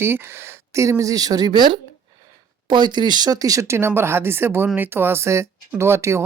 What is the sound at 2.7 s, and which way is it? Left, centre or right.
Speech, right.